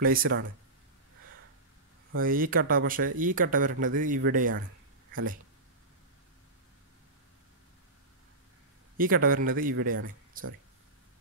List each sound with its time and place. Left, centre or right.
0.0 s speech: right
2.1 s speech: right
8.9 s speech: right